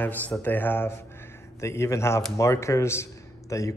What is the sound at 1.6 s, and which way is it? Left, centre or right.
A man's voice, left.